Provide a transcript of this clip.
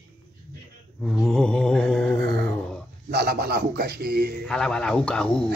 Lala bala huka shi. Hala bala huka hu.